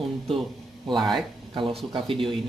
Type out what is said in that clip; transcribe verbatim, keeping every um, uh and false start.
Untuk like kalau suka video ini.